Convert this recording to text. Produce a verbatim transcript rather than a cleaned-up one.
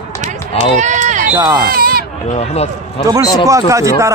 아웃. 자, 자, 하나 더블 스코어까지 따라.